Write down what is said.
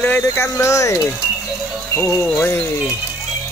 เลยด้วยกันเลย โอ้ย